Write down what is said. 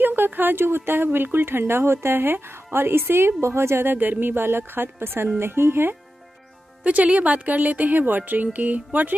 का खाद जो होता है बिल्कुल ठंडा होता है और इसे बहुत ज़्यादा गर्मी वाला खाद पसंद नहीं है। तो चलिए बात कर लेते हैं वाटरिंग की। वाटरिंग।